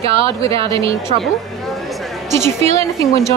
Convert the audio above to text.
Guard without any trouble? Did you feel anything when John